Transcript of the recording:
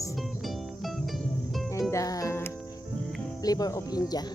And the flavor of India.